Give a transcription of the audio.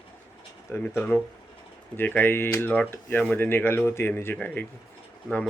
तर मित्रांनो, जे काही लॉट यामध्ये निघाले होते आणि जे काही नाम.